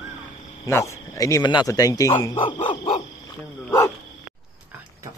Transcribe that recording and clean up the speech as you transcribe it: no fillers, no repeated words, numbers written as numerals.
น่าไอ้นี่มันน่าสนใจจริง อ่ะกลับ